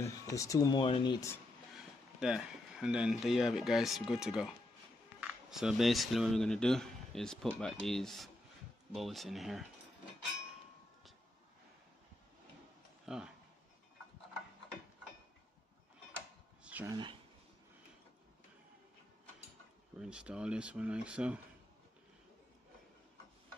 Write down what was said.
There's two more underneath there, and then there you have it, guys. We're good to go. So basically what we're going to do is put back these bolts in here. Oh, just trying to reinstall this one like so.